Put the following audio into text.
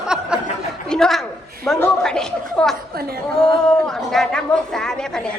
พี่น้องเบิ่งดูแผนกครัวโอ้อำนาจน้ำมกษาแม่แผนก